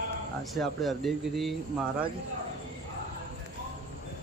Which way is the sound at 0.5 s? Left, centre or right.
Centre.